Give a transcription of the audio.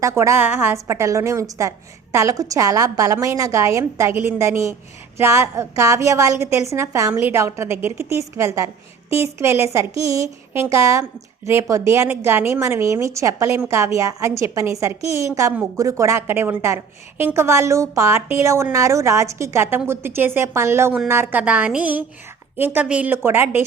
కూడా హాస్పిటల్లోనే ఉంచుతారు. తలకు చాలా బలమైన గాయం తగిలిందని కావ్య వాళ్ళకి తెలిసిన ఫ్యామిలీ డాక్టర్ దగ్గరికి తీసుకువెళ్తారు. తీసుకువెళ్ళేసరికి ఇంకా రేపు ఉదయానికి కానీ మనం ఏమీ చెప్పలేము కావ్య అని చెప్పనేసరికి ఇంకా ముగ్గురు కూడా అక్కడే ఉంటారు. ఇంకా వాళ్ళు పార్టీలో ఉన్నారు, రాజుకి గతం గుర్తు చేసే పనిలో ఉన్నారు కదా అని ఇంకా వీళ్ళు కూడా.